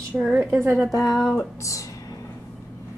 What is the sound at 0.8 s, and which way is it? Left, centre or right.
Speech, centre.